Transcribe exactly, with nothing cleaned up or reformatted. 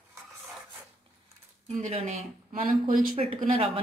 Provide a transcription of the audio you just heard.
ఇందులోనే మనం కొలిచి పెట్టుకున్న రవ్వ.